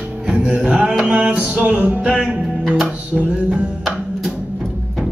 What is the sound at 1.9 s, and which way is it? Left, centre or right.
Music, centre.